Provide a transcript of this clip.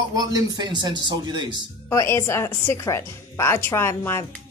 What limb fitting centre sold you these? Oh, it's a secret, but I try my.